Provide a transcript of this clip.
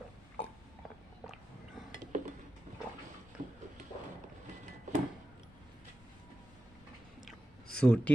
สูตรที่